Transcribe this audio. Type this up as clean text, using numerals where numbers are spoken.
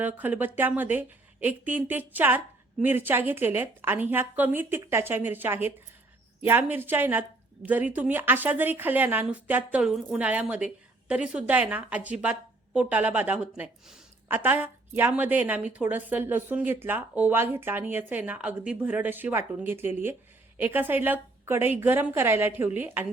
खलबत्त्यामध्ये एक 3 ते 4 मिरच्या घेतलेल्या आहेत आणि ह्या कमी तिखटाच्या मिरच्या आहेत. या मिरच्या आहे ना, जरी तुम्ही अशा जरी खाल्ल्या ना नुसत्या तळून उन्हाळ्यामध्ये तरीसुद्धा आहे ना अजिबात पोटाला बाधा होत नाही. आता यामध्ये ना मी थोडंसं लसूण घेतला, ओवा घेतला आणि याचं आहे ना अगदी भरड अशी वाटून घेतलेली आहे. एका साईडला कढई गरम करायला ठेवली आणि.